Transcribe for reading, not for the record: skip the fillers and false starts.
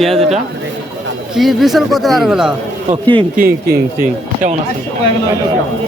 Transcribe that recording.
পেঁয়াজ এটা? কি বিশাল করতে পারবো না। ও king king king king. কেমন আছেন?